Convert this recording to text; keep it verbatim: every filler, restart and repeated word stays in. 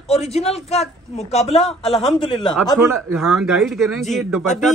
Original का मुकाबला अल्हम्दुलिल्लाह। आप थोड़ा हाँ गाइड करें कि दुपट्टा।